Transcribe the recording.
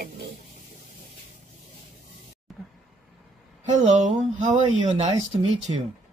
Hello, how are you? Nice to meet you.